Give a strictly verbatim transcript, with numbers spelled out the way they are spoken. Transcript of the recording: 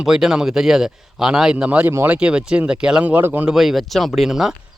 போயிட்டு நமக்கு தெரியாது. ஆனால் இந்த மாதிரி முளைக்க வச்சு இந்த கிழங்கோடு கொண்டு போய் வச்சோம் அப்படின்னம்னா.